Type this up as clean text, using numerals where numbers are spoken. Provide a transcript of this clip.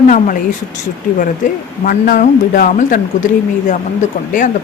திருவண்ணாமலையை சுற்றி சுற்றி வருது. மன்னனும் விடாமல் தன் குதிரை மீது அமர்ந்து கொண்டே அந்த